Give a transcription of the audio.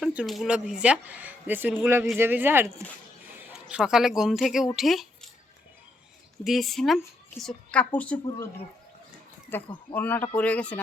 চুলগুলো ভিজা, যে চুলগুলো ভিজা ভিজা। আর সকালে ঘুম থেকে উঠে দিয়েছিলাম কিছু কাপড় চোপড় রোদ্রু। দেখো ওড়নাটা পড়ে গেছে।